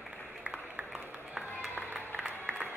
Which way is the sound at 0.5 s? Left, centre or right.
Right.